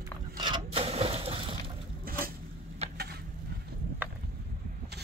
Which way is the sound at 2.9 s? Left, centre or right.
Right.